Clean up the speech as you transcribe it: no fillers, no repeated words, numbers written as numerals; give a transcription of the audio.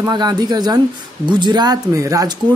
गांधी का जन्म गुजरात में राजकोट।